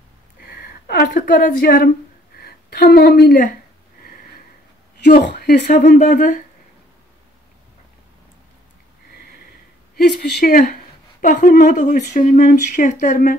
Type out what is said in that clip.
Artıq qaraciyərim tamamilə yox hesabındadır. Heç bir şeyə baxılmadığı üçün mənim şikayətlərimə.